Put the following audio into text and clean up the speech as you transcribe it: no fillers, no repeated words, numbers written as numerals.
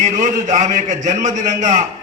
ఈ రోజు ఆమె యొక్క జన్మదినంగా.